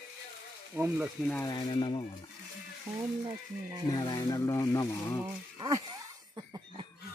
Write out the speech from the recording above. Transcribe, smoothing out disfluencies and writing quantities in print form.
ओम लक्ष्मी नारायण नमः। ओम लक्ष्मी नारायण नमः।